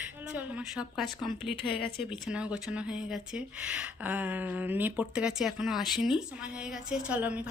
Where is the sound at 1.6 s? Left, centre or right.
Left.